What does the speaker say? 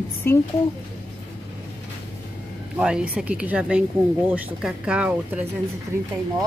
5. Olha, esse aqui que já vem com gosto cacau, 339.